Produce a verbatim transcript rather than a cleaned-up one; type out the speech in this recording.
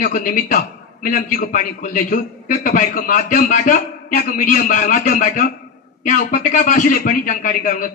निमित्त मेलम्चीको पानी खोल्दैछु। त्यो तपाईँहरूको माध्यमबाट, यहाँको मिडिया माध्यमबाट यहाँ उपत्यकावासीले पनि जानकारी गराउन।